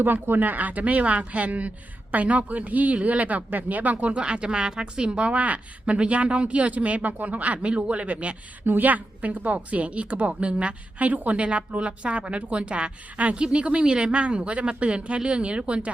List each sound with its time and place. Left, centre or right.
0.0 s a woman's voice: right
8.6 s a woman's voice: right